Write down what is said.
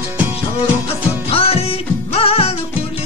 شوڑو اس تھاری۔